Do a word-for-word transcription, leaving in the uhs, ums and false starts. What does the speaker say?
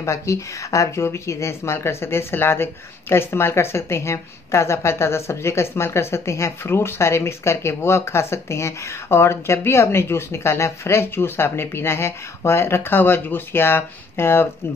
बाकी आप जो भी चीज़ें इस्तेमाल कर सकते हैं, सलाद का इस्तेमाल कर सकते हैं, ताज़ा फल ताज़ा सब्ज़ी का इस्तेमाल कर सकते हैं, फ्रूट सारे मिक्स करके वो आप खा सकते हैं। और जब भी आपने जूस निकालना है, फ्रेश जूस आपने पीना है, और रखा हुआ जूस या।